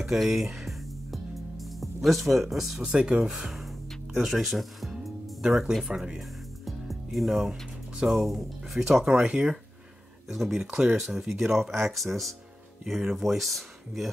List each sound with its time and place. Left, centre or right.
0.0 s music: centre
2.0 s speech: centre
2.8 s speech: right
3.3 s speech: centre
6.1 s music: centre
9.2 s speech: right
10.2 s speech: centre
10.6 s speech: right
11.0 s speech: centre